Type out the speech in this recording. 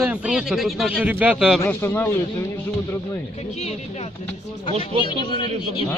Просто тут наши ребята останавливаются, у них живут родные. Какие ребята? Может, вас тоже вели?